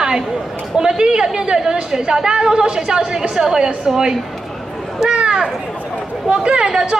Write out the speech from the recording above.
来，我们第一个面对的就是学校。大家都说学校是一个社会的缩影。那我个人的状。